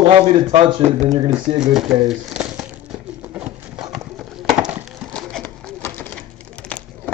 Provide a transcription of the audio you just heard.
Want me to touch it, then you're going to see a good case.